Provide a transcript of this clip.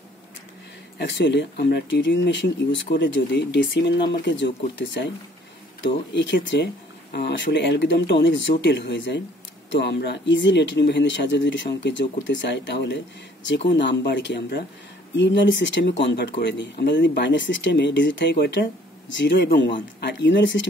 Actually আমরা Turing machine use করে যদি ডেসিমেল নাম্বারকে যোগ করতে চাই, তো এক্ষেত্রে আসলে অ্যালগরিদমটা অনেক জটিল হয়ে যায়। তো আমরা ইজিলি টিউরিং মেশিনের সাহায্যে যদি সংখ্যাকে যোগ করতে চাই, তাহলে যে কোনো নাম্বারকে আমরা ইউনারি সিস্টেমে কনভার্ট করে নিই। আমরা জানি বাইনারি সিস্টেমে ডিজিট থাকে কয়টা? 0 এবং 1। আর ইউনারি সিস্টেম।